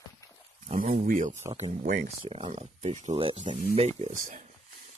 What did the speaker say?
I'm a real fucking wankster. I'm official ass Vegas.